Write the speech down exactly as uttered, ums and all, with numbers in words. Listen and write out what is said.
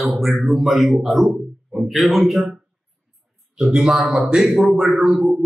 बेडरुममा योहरू हुन्छै हुन्छ। दिमागमा त्यही कुरो बेडरुमको।